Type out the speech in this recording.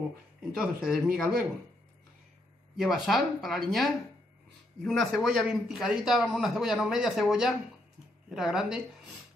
Entonces se desmiga luego. Lleva sal para aliñar y una cebolla bien picadita, vamos, una cebolla, no media cebolla, era grande.